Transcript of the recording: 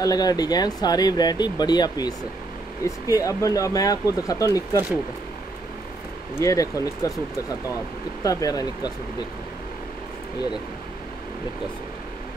अलग अलग डिजाइन, सारी वैरायटी, बढ़िया पीस। इसके अब मैं आपको दिखाता हूँ निक्कर सूट। ये देखो निक्कर सूट दिखाता हूँ आपको, कितना प्यारा निक्कर सूट देखो, ये देखो निक्कर सूट।